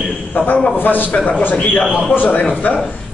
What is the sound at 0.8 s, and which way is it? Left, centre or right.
Speech, left.